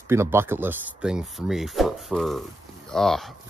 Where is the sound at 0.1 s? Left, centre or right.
Centre.